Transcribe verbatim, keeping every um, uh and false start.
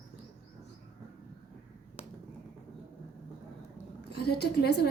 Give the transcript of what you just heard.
Ata chakla.